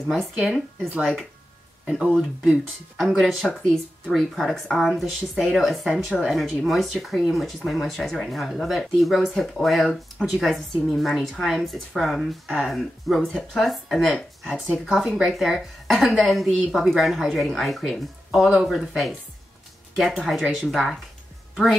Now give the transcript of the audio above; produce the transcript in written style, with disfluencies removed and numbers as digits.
My skin is like an old boot. I'm gonna chuck these three products on. The Shiseido Essential Energy Moisture Cream, which is my moisturizer right now, I love it. The Rosehip Oil, which you guys have seen me many times. It's from Rosehip Plus. And then I had to take a coughing break there. And then the Bobbi Brown Hydrating Eye Cream. All over the face. Get the hydration back. Bring